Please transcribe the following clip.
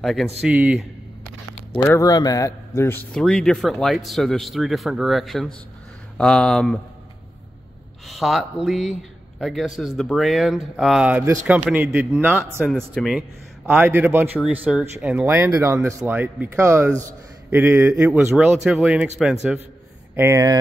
I can see wherever I'm at. There's three different lights, so there's three different directions. Hotly, I guess, is the brand. This company did not send this to me. I did a bunch of research and landed on this light because it was relatively inexpensive and